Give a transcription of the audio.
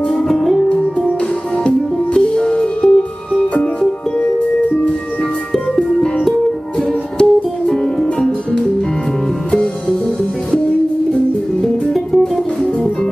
(no speech)